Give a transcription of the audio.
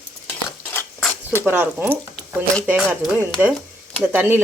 சூப்பராக இருக்கும். கொஞ்சம் தேங்காய் அரைச்சதும் இந்த தண்ணியில்.